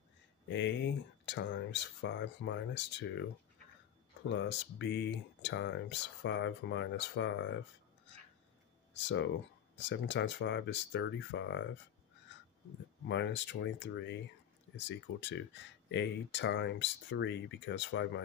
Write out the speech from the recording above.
A times 5 minus 2 plus B times 5 minus 5. So 7 times 5 is 35 minus 23 is equal to A times 3, because 5 minus